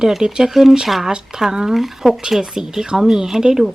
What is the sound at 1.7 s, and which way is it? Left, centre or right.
Speech, centre.